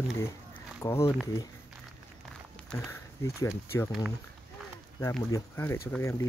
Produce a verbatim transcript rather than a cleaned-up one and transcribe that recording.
Thì có hơn thì à, di chuyển trường ra một điểm khác để cho các em đi.